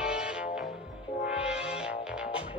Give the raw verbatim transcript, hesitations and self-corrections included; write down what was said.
(no speech)